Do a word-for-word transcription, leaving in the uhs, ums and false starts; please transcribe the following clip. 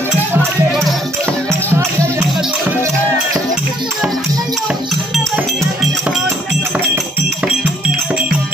தாயே என்ன சொல்லுவேன்?